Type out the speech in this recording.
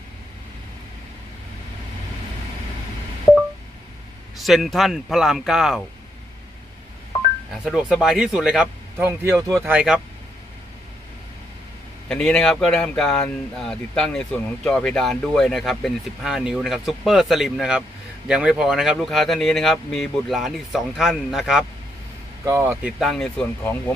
เซ็นทรัลพระราม 9สะดวกสบายที่สุดเลยครับท่องเที่ยวทั่วไทยครับ คันนี้นะครับก็ได้ทำการติดตั้งในส่วนของจอเพดานด้วยนะครับเป็น15นิ้วนะครับ super slim นะครับยังไม่พอนะครับลูกค้าท่านนี้นะครับมีบุตรหลานอีก2ท่านนะครับ ก็ติดตั้งในส่วนของหัว